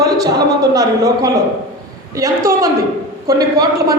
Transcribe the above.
వాళ్ళు చాలామంది ఉన్నారు ఈ లోకంలో, ఎంతోమంది, కొన్ని కోట్ల మంది.